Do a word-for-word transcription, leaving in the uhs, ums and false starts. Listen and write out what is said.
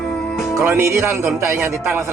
กรณีที่ท่านสนใจงานติดตั้งลักษณะ